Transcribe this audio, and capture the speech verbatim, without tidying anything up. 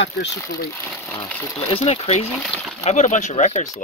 They're super late. Oh, super late. Isn't that crazy? I bought a bunch of records.